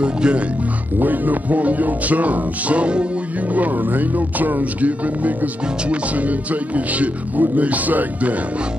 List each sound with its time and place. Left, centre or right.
0.0 s speech: centre
0.9 s speech: right
3.5 s speech: right